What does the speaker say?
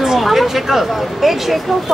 8 shekel. 8 shekel.